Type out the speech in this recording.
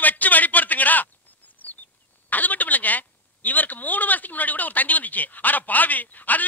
வச்சு வெளிப்படுத்துங்கடா. அது மட்டும் இல்லங்க, இவருக்கு 3 மாசத்துக்கு முன்னாடி கூட ஒரு தந்தி வந்துச்சு. அட பாவி, அது.